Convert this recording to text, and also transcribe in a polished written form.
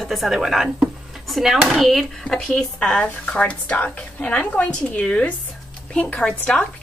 Put this other one on. So now we need a piece of cardstock, and I'm going to use pink cardstock.